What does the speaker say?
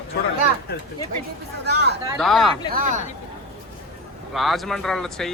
చూడండి దా రాజమండ్రి చెయ్యి.